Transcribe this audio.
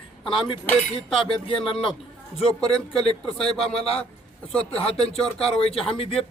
आणि आम्ही प्रेत ही ताब्यात घेणार नाहोत जोपर्यंत कलेक्टर साहेब आम्हाला स्वतः त्यांच्यावर कारवाईची हमी देत.